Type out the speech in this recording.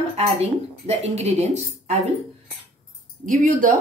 I'm adding the ingredients, I will give you the